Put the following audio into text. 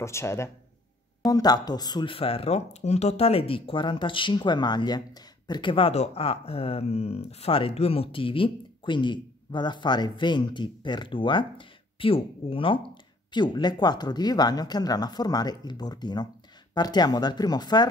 Procede. Ho montato sul ferro un totale di 45 maglie perché vado a fare due motivi, quindi vado a fare 20 per 2 più 1 più le 4 di vivagno che andranno a formare il bordino. Partiamo dal primo ferro.